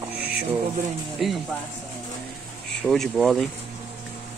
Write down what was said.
Show. Ih. Show de bola, hein?